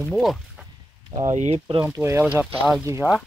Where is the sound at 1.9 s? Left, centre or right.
Right.